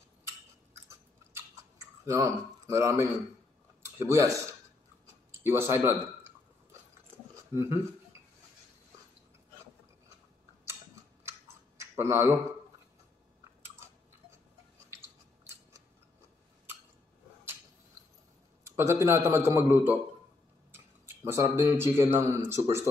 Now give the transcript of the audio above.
No, maraming sibuyas. Iwas high blood. Panalo. Pagka tinatamad ka magluto, masarap din yung chicken ng Superstore.